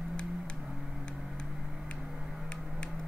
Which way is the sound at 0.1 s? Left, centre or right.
Centre.